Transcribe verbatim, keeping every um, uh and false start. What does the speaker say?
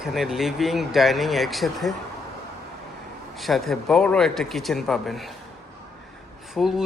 এখানে living dining একসাথে, সাথে বড় একটা কিচেন পাবেন। ফুল।